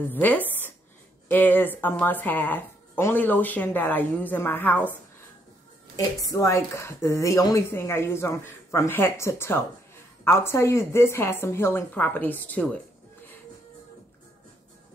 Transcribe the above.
This is a must-have. Only lotion that I use in my house. It's like the only thing I use on from head to toe. I'll tell you, this has some healing properties to it.